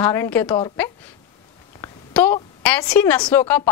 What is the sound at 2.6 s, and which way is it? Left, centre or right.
A woman's voice, centre.